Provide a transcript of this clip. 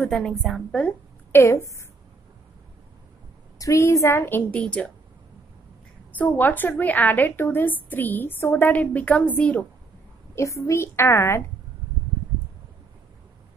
With an example, if 3 is an integer, so what should we add it to this 3 so that it becomes 0? If we add